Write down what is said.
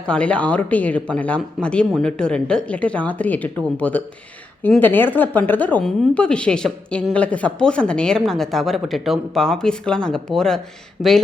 காலையில் 6 to 7 பண்ணலாம், மதியம் 1 to 2, இல்லாட்டி ராத்திரி 8 to 9. இந்த நேரத்தில் பண்ணுறது ரொம்ப விசேஷம். எங்களுக்கு சப்போஸ் அந்த நேரம் நாங்கள் தவற விட்டுட்டோம், இப்போ ஆஃபீஸ்க்கெலாம் நாங்கள் போகிற வேலை.